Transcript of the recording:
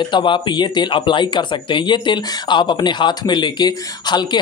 तब आप ये तेल अप्लाई कर सकते हैं। ये तेल आप अपने हाथ में लेके हल्के